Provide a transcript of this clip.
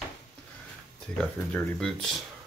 Take off your dirty boots.